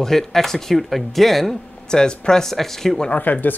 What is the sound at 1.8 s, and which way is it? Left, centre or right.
Speech, centre.